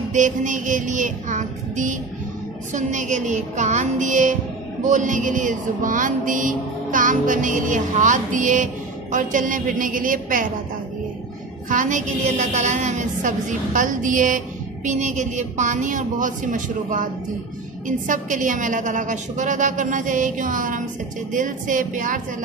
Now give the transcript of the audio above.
देखने के लिए आँख दी, सुनने के लिए कान दिए, बोलने के लिए ज़ुबान दी, काम करने के लिए हाथ दिए और चलने फिरने के लिए पैर अता किए। खाने के लिए अल्लाह ताला ने हमें सब्ज़ी फल दिए, पीने के लिए पानी और बहुत सी मशरूबात दी। इन सब के लिए हमें अल्लाह ताला का शुक्र अदा करना चाहिए, क्यों अगर हम सच्चे दिल से प्यार से।